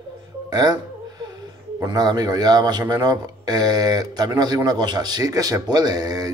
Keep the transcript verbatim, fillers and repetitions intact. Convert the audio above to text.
¿Eh? Pues nada, amigos, ya más o menos. Eh, también os digo una cosa, sí que se puede.